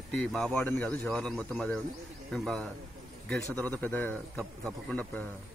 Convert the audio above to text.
మా వార్డెన్ కాదు, జవహర్లాల్ మొత్తం అదే ఉంది. మేము గెలిచిన తర్వాత పెద్ద తప్పకుండా.